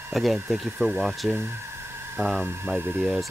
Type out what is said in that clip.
Again, thank you for watching my videos.